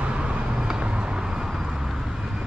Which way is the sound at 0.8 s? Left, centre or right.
Right.